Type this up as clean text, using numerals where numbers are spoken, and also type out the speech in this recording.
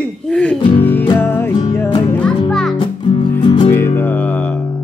E-I-E-I-O. With a